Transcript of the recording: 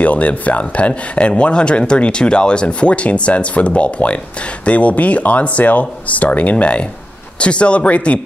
Nib fountain pen and $132.14 for the ballpoint. They will be on sale starting in May. To celebrate the